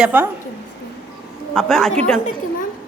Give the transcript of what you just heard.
அப்போ அக்யூட்.